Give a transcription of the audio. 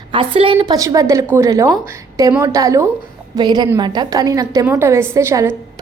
అసలైన పచ్చిబద్దల కూరలో టమోటాలు వేయరనమాట, కానీ నాకు టమోటా వేస్తే చాలా.